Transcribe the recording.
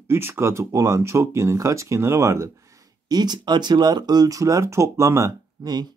3 katı olan çokgenin kaç kenarı vardır? İç açılar ölçüler toplamı. Ne?